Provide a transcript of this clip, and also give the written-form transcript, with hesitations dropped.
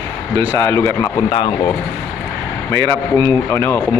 Doon sa lugar na puntahan ko. Mahirap kumuha.